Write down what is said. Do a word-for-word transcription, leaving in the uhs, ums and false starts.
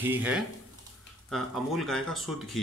घी है, अमूल गाय का शुद्ध घी।